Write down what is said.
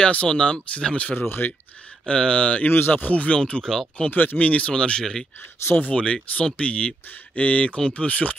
À son âme, Sid Ahmed Ferroukhi. Il nous a prouvé en tout cas qu'on peut être ministre en Algérie sans voler, sans piller, et qu'on peut surtout.